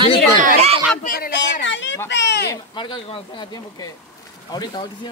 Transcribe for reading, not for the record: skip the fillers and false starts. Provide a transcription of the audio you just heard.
Marca que cuando tenga tiempo que ahorita.